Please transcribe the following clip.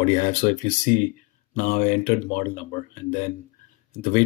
What do you have? So if you see, now I entered the model number, and then the way